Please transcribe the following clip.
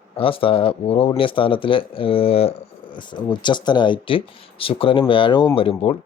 ആ പൂർവ്വപുണ്യസ്ഥാനത്തിൽ ഉച്ചസ്ഥനായിട്ട് ശുക്രനും വ്യാഴവും വരുമ്പോൾ.